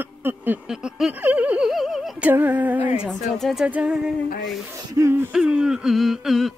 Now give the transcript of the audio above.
Dun, dun, dun, dun, dun, dun.